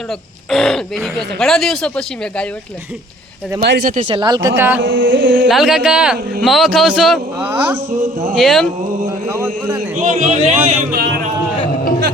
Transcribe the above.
થોડોક બેસી ગયો છે. ઘણા દિવસો પછી મેં ગાયું એટલે. અને મારી સાથે છે લાલ કાકા. લાલ કાકા, માવા ખાવ છો એમ?